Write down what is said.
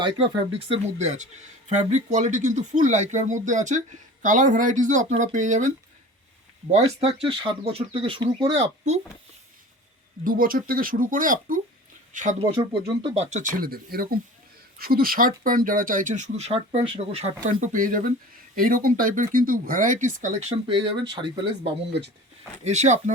Lycra ফ্যাব্রিক্সের মধ্যে আছে। Fabric quality কিন্তু ফুল লাইক্রার মধ্যে আছে। কালার ভ্যারাইটিসও আপনারা পেয়ে যাবেন। বয়স থাকছে 7 বছর থেকে শুরু করে আপ টু 2 বছর থেকে শুরু করে আপ টু 7 বছর পর্যন্ত বাচ্চা ছেলেদের। এরকম শুধু শার্ট প্যান্ট যারা চাইছেন, শুধু শার্ট প্যান্ট, সেরকম শার্ট প্যান্টও পেয়ে যাবেন। এইরকম টাইপের কিন্তু ভ্যারাইটিস কালেকশন পেয়ে যাবেন শাড়ি প্যালেস বামনগাছিতে এসে আপনারা।